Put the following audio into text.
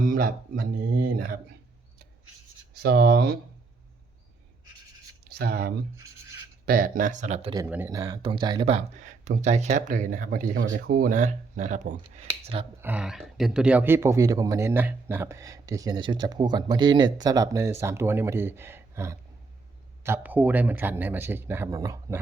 ำหรับวันนี้นะครับ2 3 8นะสำหรับตัวเด่นวันนี้นะตรงใจหรือเปล่าตรงใจแคปเลยนะครับบางทีเข้ามาเป็นคู่นะครับผมสำหรับ เด่นตัวเดียวพี่โปรฟีเดี๋ยวผมมาเน้นนะครับเดี๋ยวเขียนในชุดจับคู่ก่อนบางทีเนี่ยสำหรับใน 3 ตัวนี้บางที จับคู่ได้เหมือนกันนะมาเช็คนะครับผมเนาะนะ